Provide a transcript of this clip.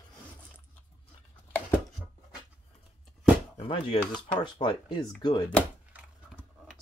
And mind you guys, this power supply is good.